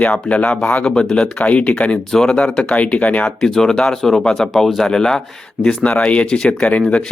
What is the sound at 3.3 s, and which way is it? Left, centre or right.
Speech, centre.